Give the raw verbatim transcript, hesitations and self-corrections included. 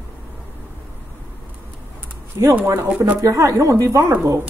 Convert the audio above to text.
You don't want to open up your heart. You don't want to be vulnerable.